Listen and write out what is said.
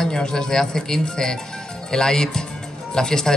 Años, desde hace 15, el Aid, la fiesta del